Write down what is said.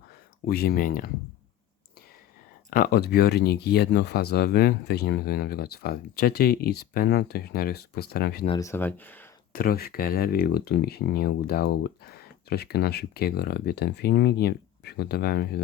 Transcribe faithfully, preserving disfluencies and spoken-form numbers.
uziemienia. A odbiornik jednofazowy weźmiemy sobie na przykład z fazy trzeciej i z pena, to już narys- postaram się narysować troszkę lepiej, bo tu mi się nie udało, bo troszkę na szybkiego robię ten filmik, nie przygotowałem się.